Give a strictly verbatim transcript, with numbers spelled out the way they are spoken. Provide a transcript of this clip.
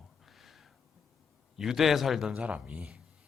유대에 살던 사람이.